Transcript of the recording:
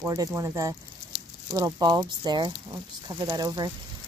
Aborted one of the little bulbs there. I'll just cover that over.